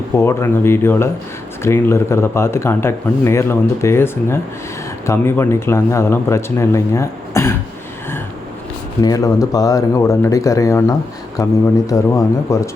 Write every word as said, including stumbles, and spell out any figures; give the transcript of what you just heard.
போடுறேங்க வீடியோவில். ஸ்க்ரீனில் இருக்கிறத பார்த்து கான்டாக்ட் பண்ணி நேரில் வந்து பேசுங்க, கம்மி பண்ணிக்கலாங்க. அதெல்லாம் பிரச்சனை இல்லைங்க. நேரில் வந்து பாருங்கள். உடனடி கரையானா கம்மி பண்ணி தருவாங்க, குறைச்சி.